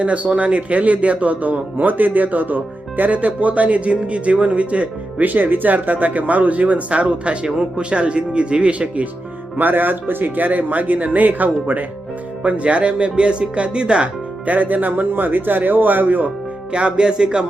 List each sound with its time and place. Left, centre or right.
0.0 s a man's voice: right
5.2 s speech: right
9.6 s speech: right
12.4 s speech: right
14.4 s speech: right
16.7 s speech: right